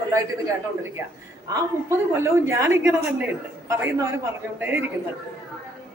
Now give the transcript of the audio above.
കൊല്ലമായിട്ട് ഇത് കേട്ടോണ്ടിരിക്കുക. ആ 30 കൊല്ലവും ഞാനിങ്ങനെ തന്നെയുണ്ട്. പറയുന്നവർ പറഞ്ഞുകൊണ്ടേ ഇരിക്കുന്നുണ്ട്.